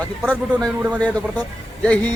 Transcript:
बाकी परत भेटू नवीन व्हिडिओमध्ये. तोपर्यंत जय हिंद.